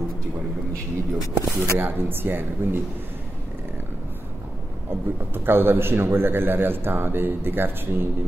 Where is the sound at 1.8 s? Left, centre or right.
Right.